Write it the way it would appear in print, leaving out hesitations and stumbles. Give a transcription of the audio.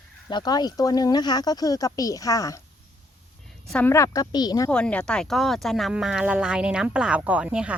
แล้วก็อีกตัวหนึ่งนะคะก็คือกะปิค่ะ สำหรับกะปินะคนเดี๋ยวต่ายก็จะนำมาละลายในน้ำเปล่าก่อนเนี่ยค่ะ